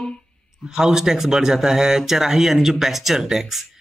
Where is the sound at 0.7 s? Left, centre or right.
Centre.